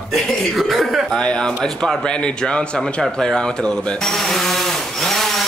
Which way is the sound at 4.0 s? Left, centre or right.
Centre.